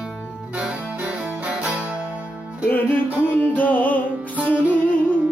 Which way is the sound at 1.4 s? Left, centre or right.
Right.